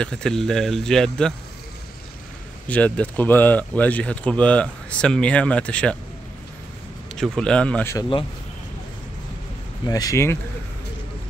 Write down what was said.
الجادة، جادة قباء، واجهة قباء، سميها ما تشاء. شوفوا الآن ما شاء الله ماشيين.